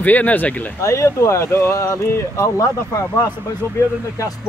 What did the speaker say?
Vê, né, Zé Guilherme? Aí, Eduardo, ali ao lado da farmácia, mais ou menos naquelas